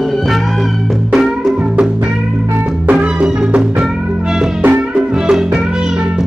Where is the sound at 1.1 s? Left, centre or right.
Centre.